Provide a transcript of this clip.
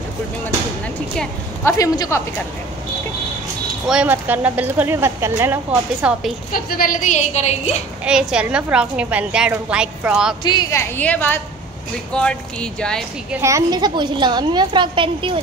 बिल्कुल भी मत भूलना, ठीक है। और फिर मुझे कॉपी कर लेना, ठीक है? कोई मत करना, बिल्कुल भी मत कर लेना कॉपी सॉपी। सबसे पहले तो यही करेंगी। ए चल, मैं फ्रॉक नहीं पहनती, I don't like frock. ठीक है, ये बात रिकॉर्ड की जाए, ठीक है। है अम्मी से पूछ लो, अम्मी मैं फ्रॉक पहनती हूँ।